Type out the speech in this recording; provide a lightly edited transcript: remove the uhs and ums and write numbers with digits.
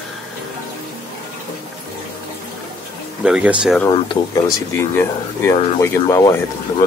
Bergeser untuk LCD-nya yang bagian bawah ya teman-teman.